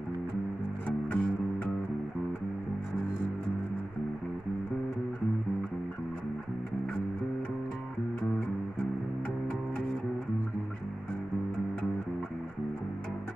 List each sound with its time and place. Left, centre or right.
0.8 s music: left